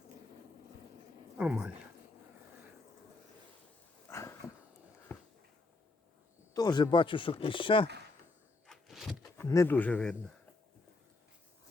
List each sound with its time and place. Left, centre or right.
1.4 s speech: centre
4.1 s dog: centre
6.5 s speech: centre
8.6 s power windows: centre
9.2 s speech: centre